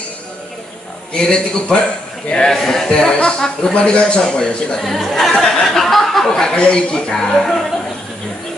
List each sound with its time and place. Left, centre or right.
1.1 s a man's voice: centre
4.8 s speech: centre
5.3 s speech: left
5.7 s a sound: centre
6.5 s a man's voice: centre